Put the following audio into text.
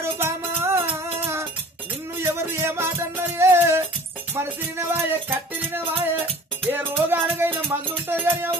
బామా, నిన్ను ఎవరు ఏ మాట అన్నారే? మనసిరినవాయే కట్టిరినవాయే, ఏ రోగానికైనా మందు ఉంటుంది కానీ.